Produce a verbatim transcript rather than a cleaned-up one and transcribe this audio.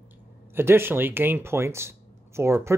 Additionally, gain points for purchasing.